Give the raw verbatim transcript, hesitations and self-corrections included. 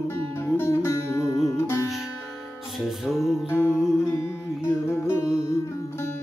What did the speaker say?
Söz olur.